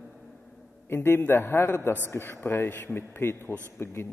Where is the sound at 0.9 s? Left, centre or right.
Left.